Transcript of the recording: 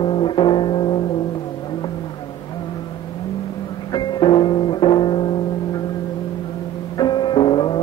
(no speech)